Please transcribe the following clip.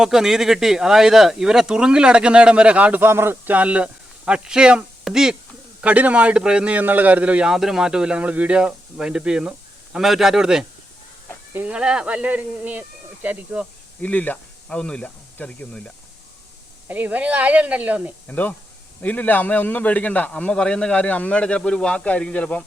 നമുക്ക് നീതി കിട്ടി. അതായത് ഇവരെ തുറുങ്കിലടക്കുന്നിടം വരെ hard farmer channel അക്ഷയം അതികഠിനമായിട്ട് പ്രയത്നിക്കും എന്നുള്ള കാര്യത്തിൽ യാതൊരു മാറ്റവുമില്ല. നമ്മൾ video wind up ചെയ്യുന്നു. അമ്മ ഒരു ടാറ്റ കൊടുത്തേ. നിങ്ങൾ വല്ലവരും ഇനി ചതിക്കുവോ? ഇല്ലില്ല, അതൊന്നുമില്ല, ചതിക്കൊന്നുമില്ല. അല്ല, ഇവന് കാര്യമുണ്ടല്ലോ നീ. എന്തോ? ഇല്ലില്ല, അമ്മ ഒന്നും പേടിക്കണ്ട. അമ്മ പറയുന്ന കാര്യം അമ്മയുടെ ചിലപ്പോൾ ഒരു വാക്കായിരിക്കും ചിലപ്പം.